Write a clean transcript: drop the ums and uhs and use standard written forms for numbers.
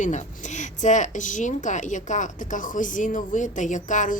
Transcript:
Це жінка, яка така хозяйновита, яка